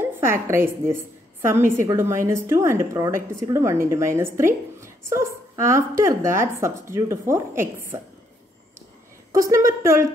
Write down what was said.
Factorize this. Sum is equal to minus 2 and product is equal to 1 into minus 3. So after that, substitute for x. Question number 12.